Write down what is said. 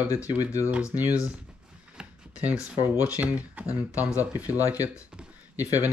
Update you with those news. Thanks for watching and thumbs up if you like it. If you have any